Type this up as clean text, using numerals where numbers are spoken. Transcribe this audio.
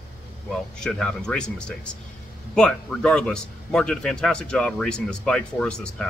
Well, shit happens, racing mistakes. But regardless, Mark did a fantastic job racing this bike for us this past